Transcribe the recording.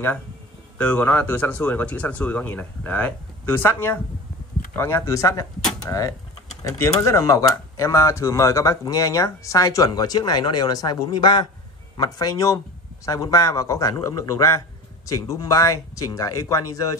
Nhá. Từ của nó là từ Sansui, có chữ Sansui các nhìn này. Đấy, từ sắt nhá. Các bác nhá, từ sắt nhá. Đấy. Em tiếng nó rất là mộc ạ. Em thử mời các bác cùng nghe nhá. Size chuẩn của chiếc này nó đều là size 43, mặt phay nhôm, size 43 và có cả nút âm lượng đầu ra, chỉnh Dumbai, chỉnh cả equalizer.